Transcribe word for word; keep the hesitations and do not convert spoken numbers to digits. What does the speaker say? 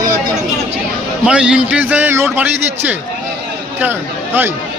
মানে ইন্টেনশনে লোড বাড়িয়ে দিচ্ছে কেন? তাই।